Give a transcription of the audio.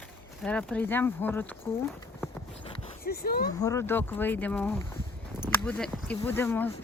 Зараз прийдемо в городку. Що? В городок вийдемо і будемо.